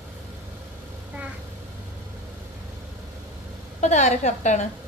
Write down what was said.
അപ്പൊ ഇതാരെ ഷർട്ടാണ്?